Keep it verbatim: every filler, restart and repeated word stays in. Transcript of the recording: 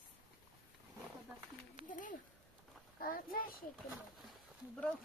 برو.